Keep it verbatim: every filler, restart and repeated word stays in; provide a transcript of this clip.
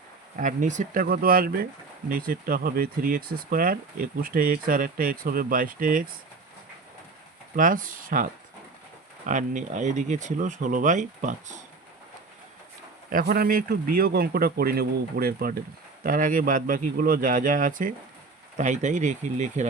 আর নিচেরটা কত আসবে? নিচেরটা হবে three x square, একুশটা এক্স আর একটা এক্স হবে বাইশটা এক্স প্লাস সাত, আর নি- এদিকে ছিল ষোলো বাই পাঁচ। এখন আমি একটু বিয়োগ অঙ্কটা করে নেব উপরের পার্টের। তার আগে বাদ বাকিগুলো যা যা আছে তাই তাই রেখে লিখে।